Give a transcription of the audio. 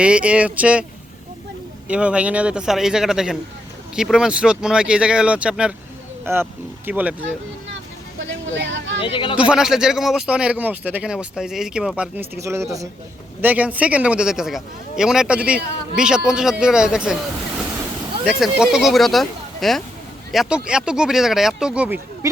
এ হচ্ছে এভাবে ভেঙে নেওয়া যেতেছে। আর এই জায়গাটা দেখেন কি পরিমাণ স্রোত, মনে হয় কি এই জায়গায় হলো হচ্ছে আপনার কি বলে যে তুফান আসলে যেরকম অবস্থা হয় না এরকম অবস্থা। দেখেন অবস্থা, এই যে কীভাবে পার নিচ থেকে চলে যেতেছে, দেখেন সেকেন্ডের মধ্যে যেতেছে গা। এমন একটা যদি 20 হাত 50 হাত দূরে দেখছেন, দেখছেন কত গভীরতা, হ্যাঁ এত এত গভীর এই জায়গাটা, এত গভীর।